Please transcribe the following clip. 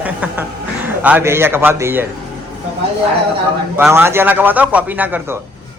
હા, બે જા કપાત, બે જાય. પણ વાં જ્યાં ના કપાતો, કોપી ના કરતો.